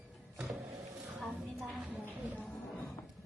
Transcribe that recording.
감사합니다. 안녕히 계세요.